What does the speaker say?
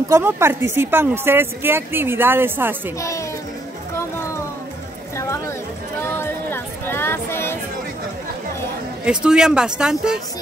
¿Cómo participan ustedes? ¿Qué actividades hacen? Como trabajo de control, las clases. ¿Estudian bastante? Sí.